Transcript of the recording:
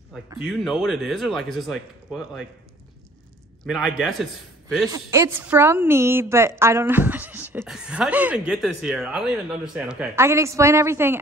Like, do you know what it is? Or like, is this like, what, like, I mean, I guess it's fish. It's from me, but I don't know what it is. How do you even get this here? I don't even understand. Okay. I can explain everything.